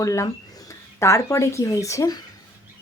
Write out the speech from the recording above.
করলাম। তারপরে কি হয়েছে?